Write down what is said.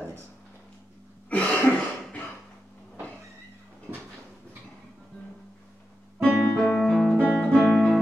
Años.